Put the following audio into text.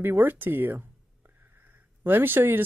Be worth to you? Let me show you.